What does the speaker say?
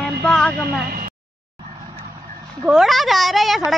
बाग में। घोड़ा जा रहा है या सड़क।